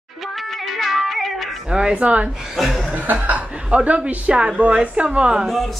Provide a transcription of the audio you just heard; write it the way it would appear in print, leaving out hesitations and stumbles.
All right, it's on. Oh, don't be shy, boys. Come on. I'm not a